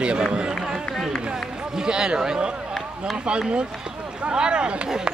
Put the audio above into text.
You can edit, right? Another 5 minutes.